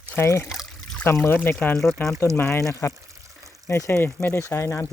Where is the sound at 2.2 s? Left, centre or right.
Left.